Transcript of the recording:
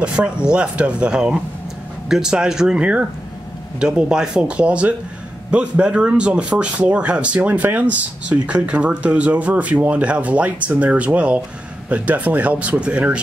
The front left of the home. Good sized room here, double bifold closet. Both bedrooms on the first floor have ceiling fans, so you could convert those over if you wanted to have lights in there as well, but it definitely helps with the energy.